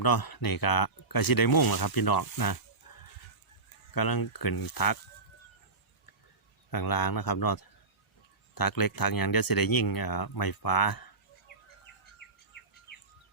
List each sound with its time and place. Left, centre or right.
0.0 s speech: left
2.8 s a sound: left
3.9 s speech: left
6.7 s speech: left